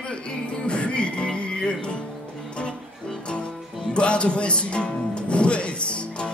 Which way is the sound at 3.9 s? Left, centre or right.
Left.